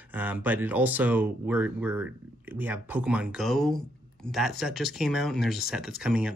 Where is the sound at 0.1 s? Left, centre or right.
Centre.